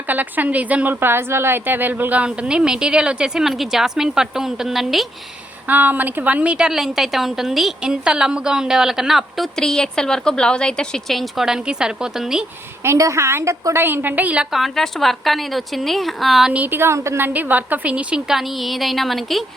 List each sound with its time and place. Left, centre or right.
0.1 s a woman's voice: right; by 5.0 s centre
5.6 s a woman's voice: right; by 12.5 s centre
12.8 s a woman's voice: right
13.8 s a woman's voice: right
14.5 s speech: centre
16.5 s a woman's voice: right
16.9 s a woman's voice: right; by 18.3 s centre
18.3 s speech: centre